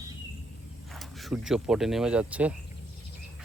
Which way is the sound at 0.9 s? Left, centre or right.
Centre.